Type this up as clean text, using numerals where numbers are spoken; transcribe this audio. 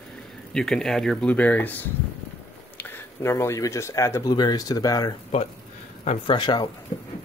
You can add your blueberries. Normally you would just add the blueberries to the batter, but I'm fresh out.